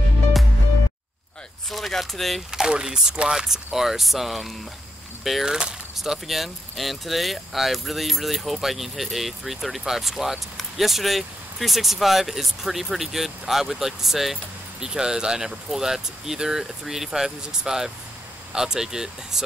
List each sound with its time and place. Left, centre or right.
1.7 s speech: centre
2.5 s speech: centre
5.4 s speech: centre